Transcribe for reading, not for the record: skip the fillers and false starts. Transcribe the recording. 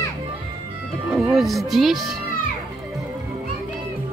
Вот здесь.